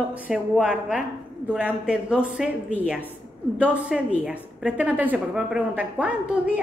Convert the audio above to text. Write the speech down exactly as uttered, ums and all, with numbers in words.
Se guarda durante doce días. doce días. Presten atención porque me preguntan, ¿cuántos días?